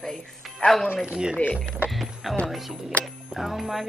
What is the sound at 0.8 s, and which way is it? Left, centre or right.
Speech, right.